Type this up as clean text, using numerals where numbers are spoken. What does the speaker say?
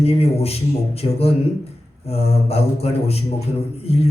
예수님이 오신 목적은 마구간에 오신 목적은.